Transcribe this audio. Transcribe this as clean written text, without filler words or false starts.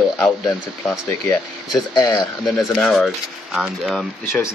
Outdented plastic, yeah. It says air, and then there's an arrow, and it shows